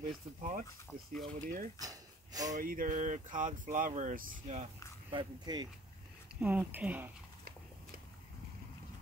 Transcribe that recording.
With the pot you see over there, or either cut flowers, yeah, by bouquet. Okay. Yeah.